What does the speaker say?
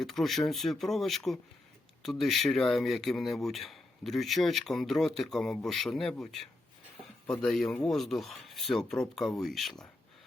Відкручуємо цю пробочку, туди ширяємо яким-небудь дрючочком, дротиком або що-небудь. Подаємо воздух, все, пробка вийшла.